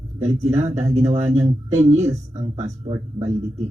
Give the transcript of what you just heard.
Galit sila dahil ginawa niyang 10 years ang passport validity.